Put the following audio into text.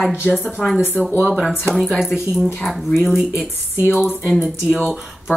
Just applying the silk oil, but I'm telling you guys, the heating cap really, it seals in the deal for